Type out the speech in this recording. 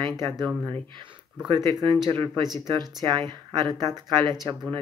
Înaintea Domnului. Bucură-te că îngerul păzitor ți-a arătat calea cea bună.